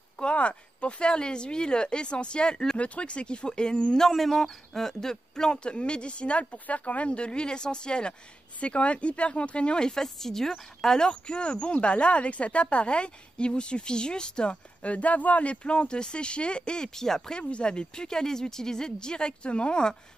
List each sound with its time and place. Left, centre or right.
0.2 s speech: left
2.8 s speech: left
4.1 s speech: centre
5.1 s speech: centre
14.8 s speech: left
15.5 s speech: left; by 17.4 s centre
17.4 s speech: left